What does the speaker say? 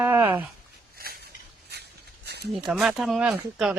นี่ก็มาทำงานคือเก่า